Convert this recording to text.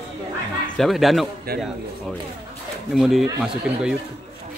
Siapa? Danu? Danu. Oh iya. Ini mau dimasukin ke YouTube.